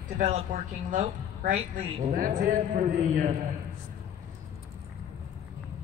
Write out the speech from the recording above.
Develop working lope, right lead. Well, that's it for the.